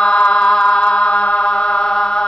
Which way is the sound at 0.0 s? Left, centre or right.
Left.